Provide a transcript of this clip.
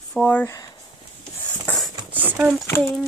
For something.